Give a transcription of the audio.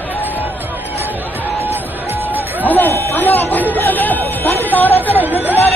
అలా బండి కవర్.